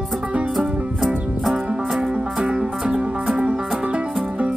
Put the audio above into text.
(no speech)